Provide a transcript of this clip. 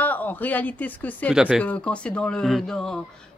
En réalité ce que c'est. Parce Tout à fait. que quand c'est dans le, dans,